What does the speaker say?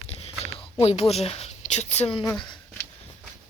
Ой, боже, що це воно?